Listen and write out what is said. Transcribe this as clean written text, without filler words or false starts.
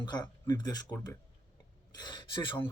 সংখ্যা নির্দেশ করবে। সে সংখ্যা।